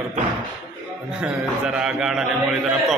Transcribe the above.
करतो, पण जरा गाड आल्यामुळे जरा प्रॉब्लेम.